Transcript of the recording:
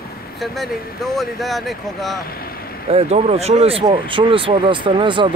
Se meni dovodi da ja nekoga. E, dobro, čuli smo da ste nezadovoljni.